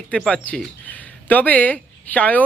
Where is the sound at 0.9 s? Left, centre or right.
Left.